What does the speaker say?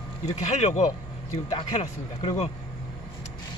이렇게 하려고 지금 딱 해놨습니다. 그리고.